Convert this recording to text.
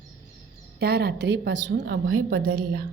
त्या रात्रीपासून अभय बदलला.